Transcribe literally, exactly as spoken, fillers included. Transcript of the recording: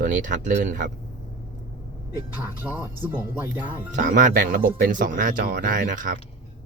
ตัวนี้ทัชลื่นครับ เด็กผ่าคลอดสมองไวได้ สามารถแบ่งระบบเป็น สอง หน้าจอได้นะครับ